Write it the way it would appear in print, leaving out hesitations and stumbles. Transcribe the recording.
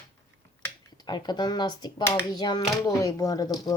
Evet, arkadan lastik bağlayacağımdan dolayı bu arada bu.